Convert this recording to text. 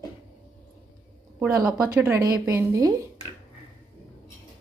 ఇప్పుడు అలా పచ్చడి రెడీ అయిపోయింది.